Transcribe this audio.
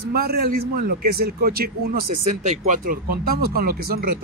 Más realismo en lo que es el coche 1.64. Contamos con lo que son